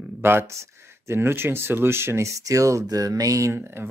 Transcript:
But the nutrient solution is still the main